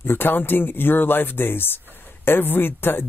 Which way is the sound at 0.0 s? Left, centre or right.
Left.